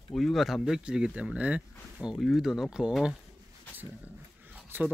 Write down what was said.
우유가 단백질이기 때문에 우유도 넣고, 자, 소도.